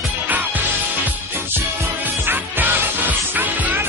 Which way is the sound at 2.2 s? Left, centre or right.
Right.